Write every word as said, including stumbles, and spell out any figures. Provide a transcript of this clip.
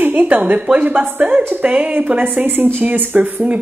Então, depois de bastante tempo, né, sem sentir esse perfume.